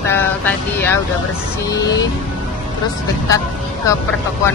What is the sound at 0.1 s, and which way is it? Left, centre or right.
Vehicle, centre.